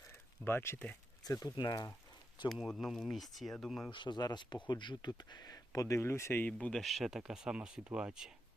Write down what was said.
Бачите? Це тут на цьому одному місці. Я думаю, що зараз походжу тут, подивлюся, і буде ще така сама ситуація.